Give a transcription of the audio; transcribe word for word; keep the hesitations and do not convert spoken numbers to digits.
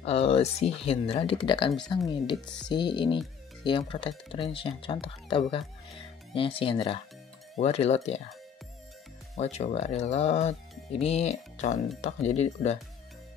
Uh, si Hendra dia tidak akan bisa ngedit si ini, si yang protected range-nya. Contoh kita buka nya si Hendra, gua reload ya, gua coba reload. Ini contoh, jadi udah.